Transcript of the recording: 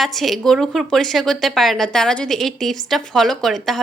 আছে গরু খুর পরিষ্কার করতে পারে না, তারা যদি এই টিপসটা ফলো করে তাহলে।